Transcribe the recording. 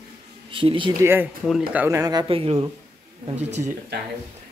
Sithik-sithik ae, mun tak unekno kabeh iki lho. Kan siji sik. Pecah.